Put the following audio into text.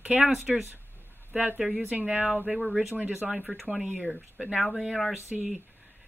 Canisters that they're using now, they were originally designed for 20 years, but now the NRC